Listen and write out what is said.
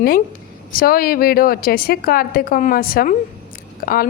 So ఈ video వచ్చేసి కార్తీక మాసం.